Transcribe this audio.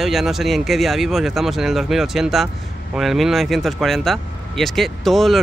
Ya no sé ni en qué día vivo, si estamos en el 2080 o en el 1940. Y es que todos los